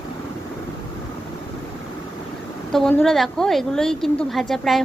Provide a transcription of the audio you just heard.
তো বন্ধুরা দেখো, এগুলোই কিন্তু ভাজা প্রায়।